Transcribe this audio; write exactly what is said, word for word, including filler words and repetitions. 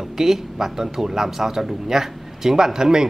Kỹ và tuân thủ làm sao cho đúng nhá. Chính bản thân mình.